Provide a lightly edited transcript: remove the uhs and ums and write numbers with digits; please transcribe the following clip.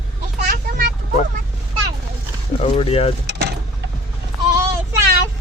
આવડી આજ.